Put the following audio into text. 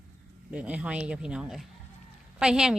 เหลืองไอ้ห้อยอยู่พี่น้องเอ้ย ไฟแห้ง